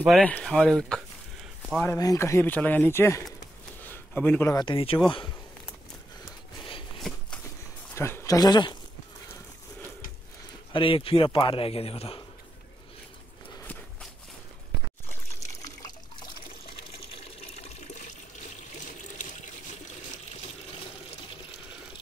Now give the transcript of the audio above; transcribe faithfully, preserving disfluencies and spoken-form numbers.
पर है और एक पार है भयंकर, ये भी चला गया नीचे। अब इनको लगाते हैं नीचे को। चल चल चल चल। अरे एक फिर पार रह गया देखो तो।